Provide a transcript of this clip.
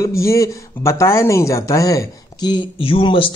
मतलब ये बताया नहीं जाता है कि you must.